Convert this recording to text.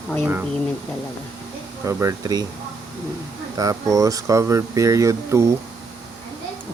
O, yung payment talaga. Cover 3. Tapos, cover period 2.